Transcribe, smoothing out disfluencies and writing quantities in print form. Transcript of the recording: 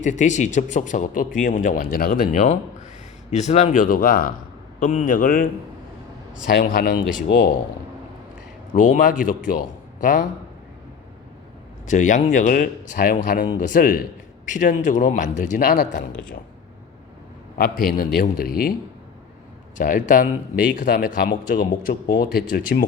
that이 접속사고 또 뒤에 문장 완전하거든요. 이슬람교도가 음력을 사용하는 것이고 로마 기독교가 저 양력을 사용하는 것을 필연적으로 만들지는 않았다는 거죠. 앞에 있는 내용들이. 자, 일단 make 다음에 가목적어, 목적보, that절, 진목.